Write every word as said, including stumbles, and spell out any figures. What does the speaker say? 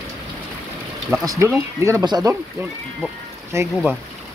Lakas doon, oh. Hindi ka nabasa doon? Yung sahig mo ba?